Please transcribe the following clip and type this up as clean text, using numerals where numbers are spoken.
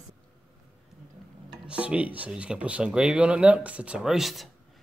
Sweet. So he's going to put some gravy on it now because it's a roast.